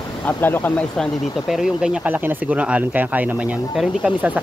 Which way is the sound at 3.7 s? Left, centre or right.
Centre.